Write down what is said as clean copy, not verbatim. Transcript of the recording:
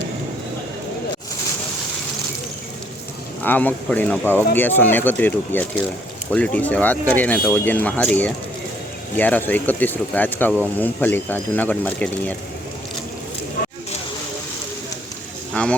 આ મગફળીનો ભાવ 1131 રૂપિયા થયો. ક્વોલિટી છે વાત કરીએ ને તો વજનમાં સારી છે. 1131 રૂપિયા आज का भाव मूंगफली का, જુનાગઢ માર્કેટિંગ યાર્ડ. આ.